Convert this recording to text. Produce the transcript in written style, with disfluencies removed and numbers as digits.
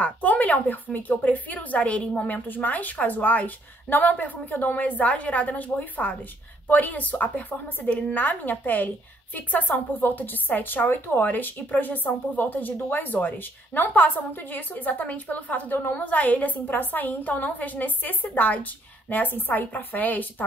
Como ele é um perfume que eu prefiro usar ele em momentos mais casuais, não é um perfume que eu dou uma exagerada nas borrifadas. Por isso, a performance dele na minha pele, fixação por volta de 7 a 8 horas e projeção por volta de 2 horas. Não passa muito disso, exatamente pelo fato de eu não usar ele assim pra sair, então não vejo necessidade, né, assim, sair pra festa e tal.